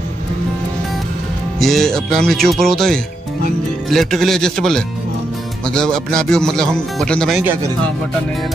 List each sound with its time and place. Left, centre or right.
1.6 s speech: centre